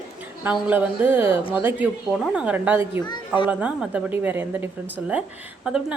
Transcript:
நான் உங்களை வந்து மொதல் கியூ போனோம், நாங்கள் ரெண்டாவது கியூ, அவ்வளோதான். மற்றபடி வேறு எந்த டிஃப்ரென்ஸும் இல்லை. மற்றபடி.